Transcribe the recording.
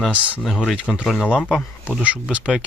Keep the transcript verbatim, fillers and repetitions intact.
У нас не горить контрольна лампа подушок безпеки.